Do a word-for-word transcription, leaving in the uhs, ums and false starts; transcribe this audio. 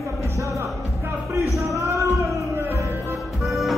Caprichada, capricha lá, meu.